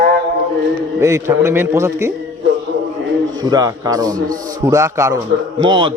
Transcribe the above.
এই ঠাকুরের মেন প্রসাদ কি? সুরা কারণ। সুরা কারণ। মদ।